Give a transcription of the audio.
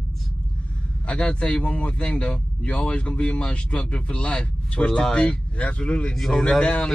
I gotta tell you one more thing though. You're always gonna be my instructor for life. For life. D. Absolutely. You hold it down.